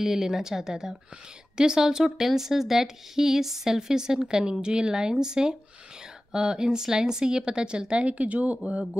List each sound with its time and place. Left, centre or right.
0.0 s speech: centre; by 8.5 s right